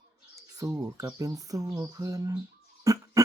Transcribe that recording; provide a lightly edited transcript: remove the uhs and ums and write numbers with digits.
สู้ก็เป็นสู้เพิ่น